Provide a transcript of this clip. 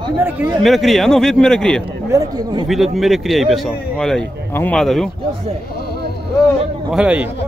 Primeira cria. Primeira cria. Eu não vi a primeira cria. Primeira cria, não vi. Novilha de primeira cria aí, pessoal. Olha aí. Arrumada, viu? Olha aí.